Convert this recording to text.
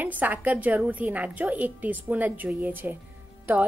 સાકર જરૂરથી નાખજો, 1 ટીસ્પૂન જ જોઈએ છે. તલ.